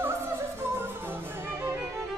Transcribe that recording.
Jusqu'aux.